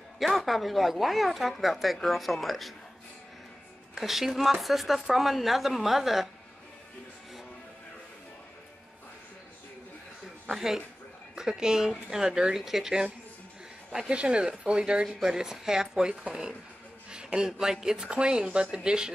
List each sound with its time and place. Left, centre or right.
0.2 s speech: centre
3.9 s speech: centre
10.5 s speech: centre